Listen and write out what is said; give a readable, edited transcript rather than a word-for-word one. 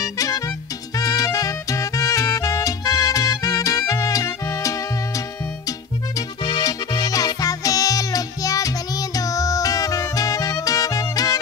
Tú ya sabes lo que has venido.